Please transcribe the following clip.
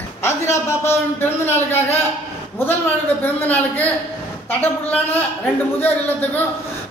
ஆதிரா பாப்பாவின் பிறந்த நாளுக்காக முதல் வாழ்வுடைய பிறந்த நாளுக்கு தடப்புடலான 2 முதியோர் இல்லத்துக்கும்.